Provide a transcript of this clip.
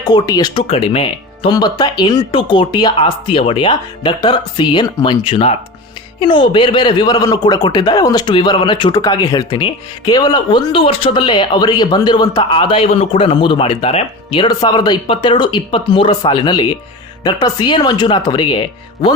ಕೋಟಿಯಷ್ಟು ಕಡಿಮೆ. 98 ಕೋಟಿಯ ಆಸ್ತಿಯ ಒಡೆಯ ಡಾಕ್ಟರ್ CN Manjunath. ಇನ್ನು ಬೇರೆ ಬೇರೆ ವಿವರವನ್ನು ಕೂಡ ಕೊಟ್ಟಿದ್ದಾರೆ. ಒಂದಷ್ಟು ವಿವರವನ್ನು ಚುಟುಕಾಗಿ ಹೇಳ್ತೀನಿ. ಕೇವಲ ಒಂದು ವರ್ಷದಲ್ಲೇ ಅವರಿಗೆ ಬಂದಿರುವಂತಹ ಆದಾಯವನ್ನು ಕೂಡ ನಮೂದು ಮಾಡಿದ್ದಾರೆ. 2022-23ರ ಸಾಲಿನಲ್ಲಿ ಡಾಕ್ಟರ್ CN Manjunath ಅವರಿಗೆ.